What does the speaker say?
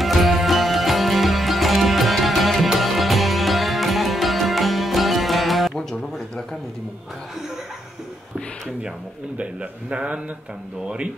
Buongiorno, vorrei della carne di mucca. Prendiamo un bel naan tandoori.